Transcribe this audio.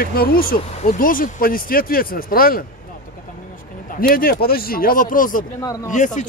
Нарушил, он должен понести ответственность, правильно? Да, только там немножко не так. Не, подожди, я вопрос задам. Если